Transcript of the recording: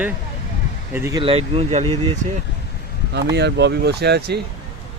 এদিকে লাইটগুলো জ্বালিয়ে দিয়েছে। আমি আর ববি বসে আছি।